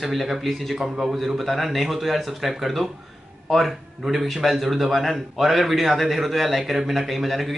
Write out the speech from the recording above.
भी लगा प्लीज़ नीचे कमेंट बॉक्स में जरूर बताना। नहीं हो तो यार सब्सक्राइब कर दो और नोटिफिकेशन बेल जरूर दबाना। और अगर वीडियो यहाँ तक देख रहे हो तो यार लाइक करे बिना कहीं मत जाना, क्योंकि।